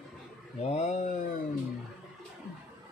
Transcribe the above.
Yan.